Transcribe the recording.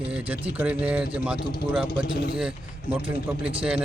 કે જેથી કરીને જે માધુપુર આ બાજુની જે મોટરિંગ પબ્લિક છે એને.